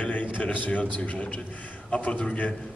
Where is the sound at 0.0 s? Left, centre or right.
Left.